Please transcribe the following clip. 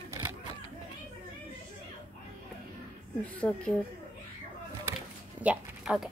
It's so cute. Yeah, okay.